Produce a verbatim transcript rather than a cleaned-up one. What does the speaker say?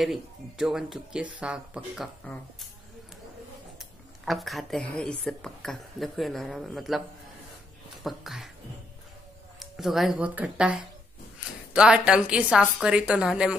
जो बन चुकी है साग पक्का। हाँ, अब खाते हैं इससे पक्का। देखो ये नरम है, मतलब पक्का है। तो गाइस बहुत खट्टा है। तो आज टंकी साफ करी तो नहाने में।